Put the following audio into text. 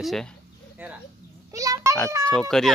છે. આ છોકરીઓ.